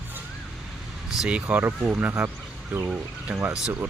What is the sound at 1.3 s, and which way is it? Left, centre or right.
Speech, right.